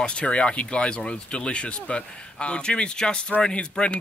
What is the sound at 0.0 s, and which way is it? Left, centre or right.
Speech, left.